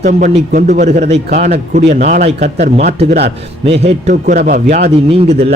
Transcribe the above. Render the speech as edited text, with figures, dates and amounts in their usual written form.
பண்ணி கொண்டு வருகிறதை காணக்கூடிய நாளாய் கர்த்தர் மாற்றுகிறார். மேஹேட்டோ குரபா, வியாதி நீங்குது.